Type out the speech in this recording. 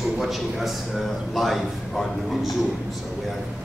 Watching us live on Zoom. So we are.